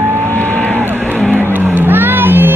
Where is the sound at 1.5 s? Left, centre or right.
Right.